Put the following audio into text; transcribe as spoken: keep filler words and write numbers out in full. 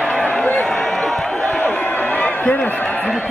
Kenneth.